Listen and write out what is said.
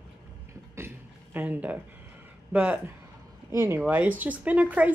And, but anyway, it's just been a crazy